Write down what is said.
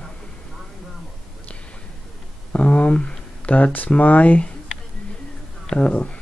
That's my